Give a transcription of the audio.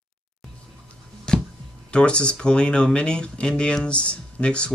Dorcis Polino Mini, Indians, Nick.